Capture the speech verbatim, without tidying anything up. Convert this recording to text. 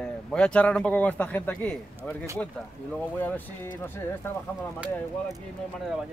Voy a charlar un poco con esta gente aquí, a ver qué cuenta. Y luego voy a ver si, no sé, debe estar bajando la marea. Igual aquí no hay manera de bañar.